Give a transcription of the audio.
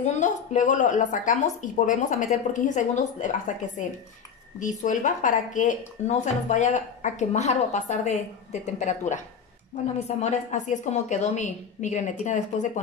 Segundos, luego la sacamos y volvemos a meter por 15 segundos hasta que se disuelva para que no se nos vaya a quemar o a pasar de temperatura. Bueno, mis amores, así es como quedó mi grenetina después de poner.